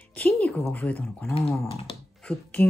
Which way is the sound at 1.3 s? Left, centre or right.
Left.